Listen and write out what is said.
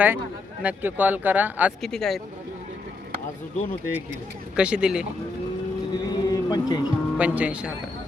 काय नक्की कॉल करा. आज किती काय आहेत? आज दोन होते, एक दिली. कशी दिली? दिली 85. 85,000.